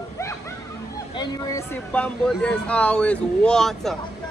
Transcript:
Anywhere you see bamboo, there's always water.